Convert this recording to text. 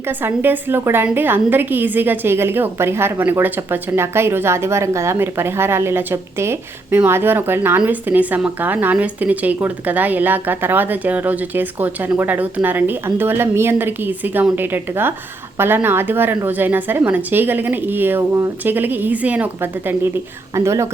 ఇంకా సండేస్లో కూడా అండి అందరికీ ఈజీగా చేయగలిగే ఒక పరిహారం అని కూడా చెప్పొచ్చండి. అక్క ఈరోజు ఆదివారం కదా, మీరు పరిహారాలు ఇలా చెప్తే మేము ఆదివారం ఒకవేళ నాన్ వెజ్ తినేసామక్క, నాన్ వెజ్ తిని చేయకూడదు కదా, ఎలాగ తర్వాత రోజు చేసుకోవచ్చు అని కూడా అడుగుతున్నారండి. అందువల్ల మీ అందరికీ ఈజీగా ఉండేటట్టుగా పలానా ఆదివారం రోజైనా సరే మనం చేయగలిగే ఈజీ అయిన ఒక పద్ధతి అండి ఇది. అందువల్ల ఒక